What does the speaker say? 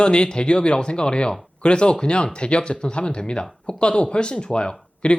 당연히 대기업이라고 생각을 해요. 그래서 그냥 대기업 제품 사면 됩니다. 효과도 훨씬 좋아요. 그리고